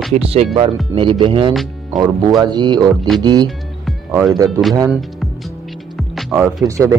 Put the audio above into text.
फिर से एक बार मेरी बहन और बुआ जी और दीदी और इधर दुल्हन और फिर से।